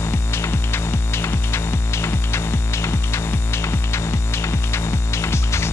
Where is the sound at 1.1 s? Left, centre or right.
Left.